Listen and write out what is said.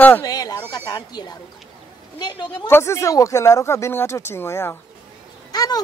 Iweye e laro ka to antie e laro ka. Ne donge Koso isewuok e laro ka bin ng'ato oting'o yawa? An.